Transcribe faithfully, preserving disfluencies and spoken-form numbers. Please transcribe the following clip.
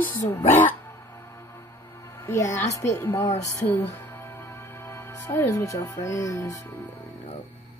This is a wrap. Yeah, I spit bars too. Share this with your friends.